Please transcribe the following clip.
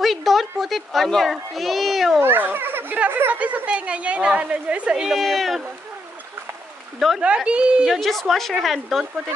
Wait, don't put it on your ew. Grabe, pati sa tenga niya, inaano niya, sa ilong niya pala. Don't, Daddy! You just wash your hand. Don't put it.